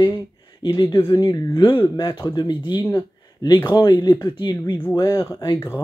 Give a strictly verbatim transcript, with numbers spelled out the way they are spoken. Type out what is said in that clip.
Il est devenu le maître de Médine. Les grands et les petits lui vouèrent un grand.